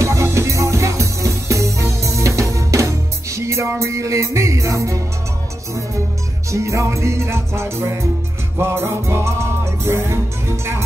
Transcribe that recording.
She don't really need a. She don't need a tight friend for a boyfriend. Now.